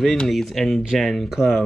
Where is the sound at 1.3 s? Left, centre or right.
Centre.